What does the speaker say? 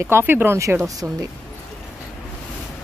Coffee brown shade వస్తుంది.